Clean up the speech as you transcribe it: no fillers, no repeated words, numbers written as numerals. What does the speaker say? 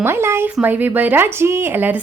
My life my way by Raji. എല്ലാവരും.